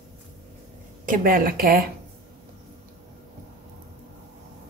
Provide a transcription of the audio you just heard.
Che bella che è!